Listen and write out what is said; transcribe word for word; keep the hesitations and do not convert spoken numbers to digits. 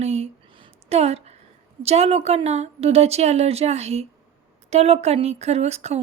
नये. तर ज्या लोकांना दुधाची ॲलर्जी आहे त्या लोकांनी खरवस खाऊ.